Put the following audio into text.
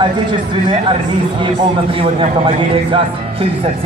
Отечественные армейские полноприводные автомобили ГАЗ-67.